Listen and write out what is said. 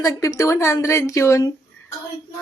Nag 5100 yun. Kahit na.